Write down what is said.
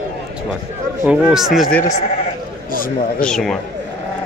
تبارك. والسنة دايرة؟ الجمعة. الجمعة.